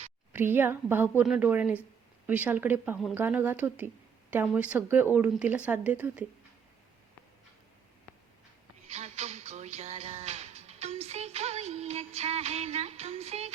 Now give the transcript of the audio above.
प्रिया भावपूर्ण डोळ्याने विशालकडे पाहून गाणं गात होती, त्यामुळे सगळे ओरडून तिला साथ देत होते. तुमको यारा. तुमसे कोई अच्छा है ना तुमसे.